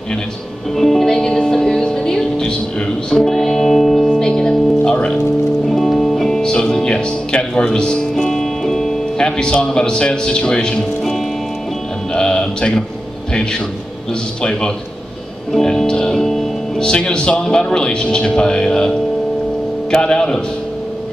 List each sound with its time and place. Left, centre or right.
0.7 s music: centre
4.1 s music: centre
5.7 s music: centre
6.4 s speech: centre
8.2 s music: centre
9.2 s a man's voice: left
12.1 s music: centre
13.3 s a man's voice: left
15.6 s music: centre
16.8 s a man's voice: left